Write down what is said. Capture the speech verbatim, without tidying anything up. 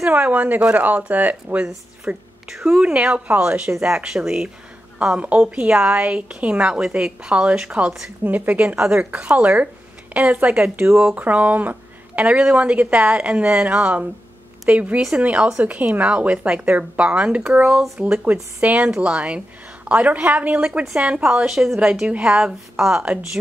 Reason why I wanted to go to Ulta was for two nail polishes actually. Um, O P I came out with a polish called Significant Other Color, and it's like a duochrome, and I really wanted to get that. And then um, they recently also came out with like their Bond Girls liquid sand line. I don't have any liquid sand polishes, but I do have uh, a